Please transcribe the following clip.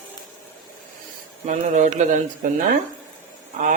మనం రోట్లో దంచుకున్న.